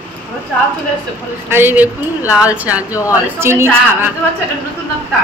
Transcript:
আর এই দেখুন লাল চা, জল চিনি ছাড়া।